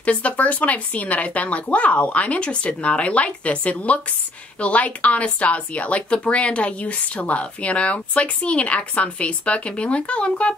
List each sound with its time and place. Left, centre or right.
0.0 s speech: left